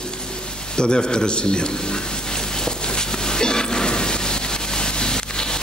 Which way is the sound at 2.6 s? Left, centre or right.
Left.